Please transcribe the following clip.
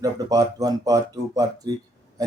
Part 1, part 2, part 3.